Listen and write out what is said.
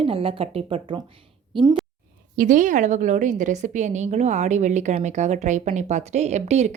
நல்லா கட்டிப்பட்டுரும். இதே அளவுகளோடு இந்த ரெசிபியை நீங்களும் ஆடி வெள்ளிக்கிழமைக்காக ட்ரை பண்ணி பார்த்துட்டு எப்படி இருக்குது.